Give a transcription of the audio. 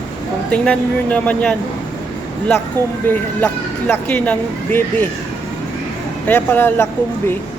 Kung tingnan nyo naman yan, Lacombe, laki ng bebe. Kaya pala Lacombe.